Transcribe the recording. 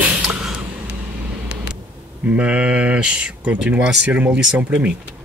Mas continua a ser uma lição para mim.